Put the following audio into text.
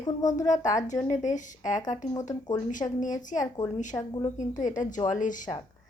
দেখুন বন্ধুরা, তার জন্যে বেশ এক আটি মতন কলমি শাক নিয়েছি। আর কলমি শাকগুলো কিন্তু এটা জলের শাক।